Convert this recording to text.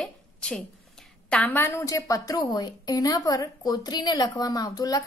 છે. તાંબાનું જે પતરું હોય એના પર કોતરીને લખવામાં આવતું લખાણ.